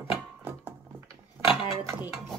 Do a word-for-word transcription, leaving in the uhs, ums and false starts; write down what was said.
Carrot cake.